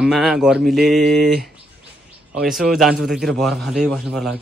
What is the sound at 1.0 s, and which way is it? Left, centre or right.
Speech, right.